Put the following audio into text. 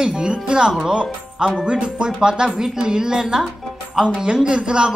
இருக்கிறாங்களோ அவங்க வீட்டுக்கு போய் பார்த்தா வீட்டில் இல்லைன்னா அவங்க எங்கே இருக்கிறாங்களோ.